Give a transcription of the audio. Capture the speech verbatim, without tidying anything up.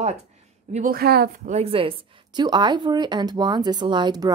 But we will have like this, two ivory and one this light brown.